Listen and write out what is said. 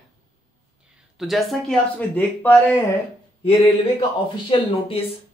तो जैसा कि आप सभी देख पा रहे हैं, ये रेलवे का ऑफिशियल नोटिस।